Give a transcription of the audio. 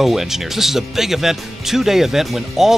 Engineers. This is a big event, two-day event when all